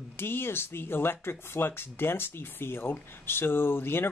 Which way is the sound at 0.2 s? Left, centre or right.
Left.